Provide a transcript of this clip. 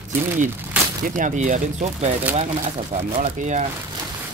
90.000. Tiếp theo thì bên shop về cho các bác cái mã sản phẩm đó là cái.